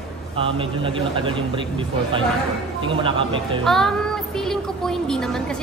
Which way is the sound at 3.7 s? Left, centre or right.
Centre.